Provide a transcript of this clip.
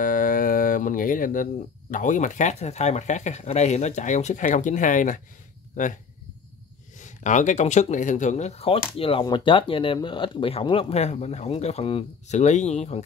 Mình nghĩ là nên đổi cái mạch khác, thay mạch khác. Ở đây thì nó chạy công suất 2092 nè. Đây. Ở cái công suất này thường thường nó khó lòng mà chết nha anh em, nó ít bị hỏng lắm ha, mình hỏng cái phần xử lý những phần.